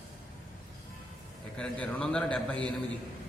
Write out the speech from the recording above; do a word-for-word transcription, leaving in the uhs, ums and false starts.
ఎక్కడంటే రెండు వందల డెబ్బై ఎనిమిది.